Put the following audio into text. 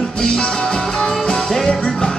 Everybody.